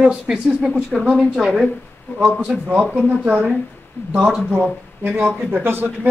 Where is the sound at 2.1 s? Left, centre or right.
Centre.